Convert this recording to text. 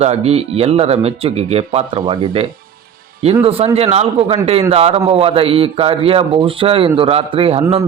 ಎಲ್ಲರ ಮೆಚ್ಚುಗೆಗೆ ಪಾತ್ರವಾಗಿದೆ. ಇಂದು ಸಂಜೆ 4 ಗಂಟೆಯಿಂದ ಆರಂಭವಾದ ಈ ಕಾರ್ಯ ಬಹುಶಃ ಇಂದು ರಾತ್ರಿ 11.